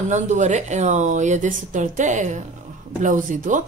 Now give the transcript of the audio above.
11.5 ಎದೆ ಸುತ್ತಳತೆ ಬ್ಲೌಸ್ ಇದು.